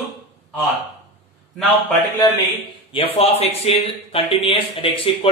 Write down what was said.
R. Now particularly f of x is continuous at x equal